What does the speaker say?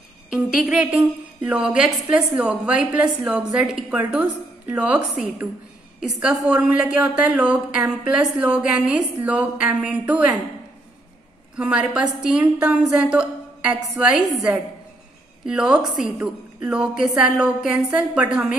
Integrating log x plus log y plus log z equal to log C2। इसका formula क्या होता है, log m plus log n is log m into n। हमारे पास तीन terms हैं तो x y z, log C2, log के साथ log cancel, but हमें।